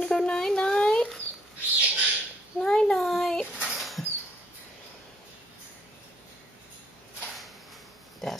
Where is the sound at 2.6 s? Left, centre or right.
Centre.